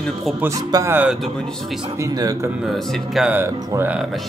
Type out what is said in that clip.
Ne propose pas de bonus free spin comme c'est le cas pour la machine.